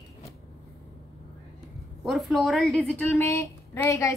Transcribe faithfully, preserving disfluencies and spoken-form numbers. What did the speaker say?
और floral digital में रहेगा।